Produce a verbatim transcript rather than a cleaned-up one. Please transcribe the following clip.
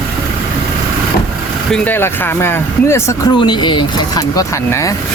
เพิ่งได้ราคามาเมื่อสักครู่นี้เอง ใครทันก็ทันนะ